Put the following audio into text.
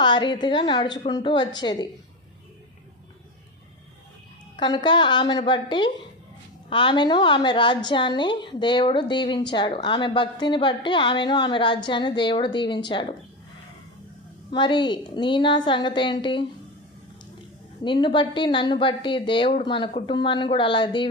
ఆ రీతిగా నడుచుకుంటూ వచ్చేది. కనుక ఆమెను బట్టి ఆమెను ఆమె రాజ్యాన్ని దేవుడు దీవించాడు. ఆమె భక్తిని బట్టి ఆమెను ఆమె రాజ్యాన్ని దేవుడు దీవించాడు. మరి నీ నా సంగతి ఏంటి? నిన్ను బట్టి నన్ను బట్టి దేవుడు మన కుటుంబాన్ని కూడా అలా.